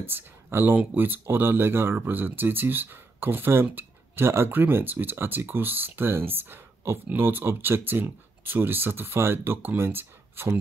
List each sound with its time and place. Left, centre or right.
0.0 s speech: right